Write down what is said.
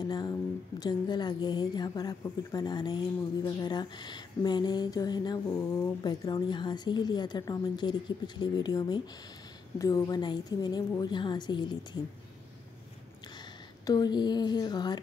ना जंगल आ गया है जहाँ पर आपको कुछ बनाना है, मूवी वगैरह। मैंने जो है ना वो बैकग्राउंड यहाँ से ही लिया था, टॉम एंड जेरी की पिछली वीडियो में जो बनाई थी मैंने वो यहाँ से ही ली थी। तो ये है गार।